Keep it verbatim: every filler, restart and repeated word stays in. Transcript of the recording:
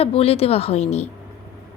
বলে দেওয়া হয়নি।